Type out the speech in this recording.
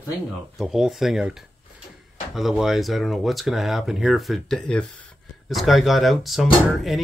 Thing out. The whole thing out. Otherwise, I don't know what's going to happen here if this guy got out somewhere.